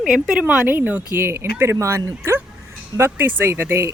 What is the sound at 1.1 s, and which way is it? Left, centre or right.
Speech, right.